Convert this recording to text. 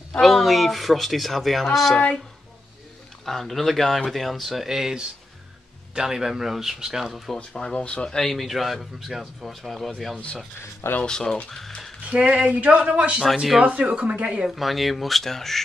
Only Frosties have the answer. Bye. And another guy with the answer is Danny Bemrose from Scars 45. Also, Amy Driver from Scars 45 was the answer. And also, Katie, you don't know what she's had to go through to come and get you. My new moustache.